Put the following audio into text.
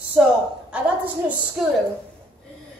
So I got this new scooter.